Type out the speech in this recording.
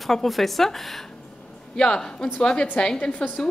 Frau Professor. Ja, und zwar wir zeigen den Versuch.